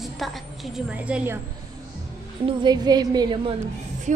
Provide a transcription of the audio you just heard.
Tarde demais ali, ó. Nuvem vermelha, mano.